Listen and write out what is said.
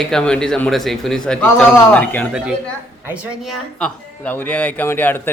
കഴിക്കാൻ വേണ്ടി നമ്മുടെ സൈഫുനിസ ടീച്ചർ വന്നിരിക്കുകയാണ്. ആ സൗര്യ കഴിക്കാൻ വേണ്ടി അടുത്ത.